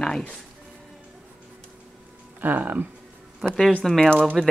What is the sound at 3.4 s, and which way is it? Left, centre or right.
Speech, centre.